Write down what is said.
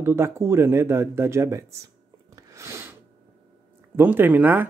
Da cura, né, da diabetes. Vamos terminar?